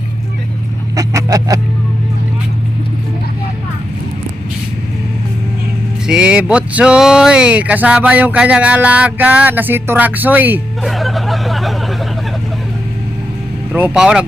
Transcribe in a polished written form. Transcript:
Si Butsoy, kasama yung kanyang alaga na si Turagsoy. Tropa ko.